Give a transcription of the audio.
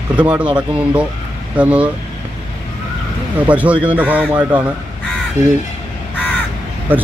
കൃത്യമായിട്ട് നടക്കുന്നുണ്ടോ എന്നത് പരിശോധിക്കുന്നതിന്റെ ഭാഗമായിട്ടാണ് ഇത്.